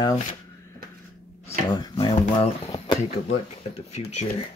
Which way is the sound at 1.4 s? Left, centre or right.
Centre.